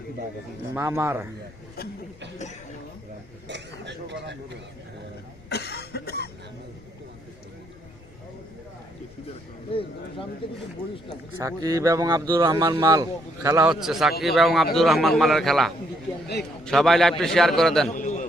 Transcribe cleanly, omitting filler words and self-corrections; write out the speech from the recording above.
মামার। সাকিব এবং আব্দুর রহমান মাল খেলা হচ্ছে, সাকিব এবং আব্দুর রহমান মালের খেলা। সবাই লাইভটি শেয়ার করে দেন।